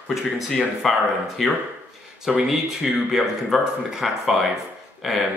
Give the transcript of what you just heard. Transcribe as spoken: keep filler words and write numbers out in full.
which we can see on the far end here. So we need to be able to convert from the cat five um,